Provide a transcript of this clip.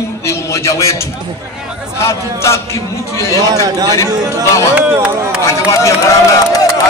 Ni umoja wetu. Hatutaki mtu yeyote kujaribu kutugawa. Ati watu ya Murang'a.